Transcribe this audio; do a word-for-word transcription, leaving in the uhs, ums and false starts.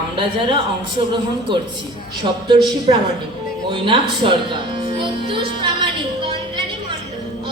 আমরা যারা অংশগ্রহণ করছি: সপ্তর্ষি প্রামাণিক, মৈনাক সরকার, প্রত্যুষ প্রামাণিক, কল্যাণী মণ্ডল।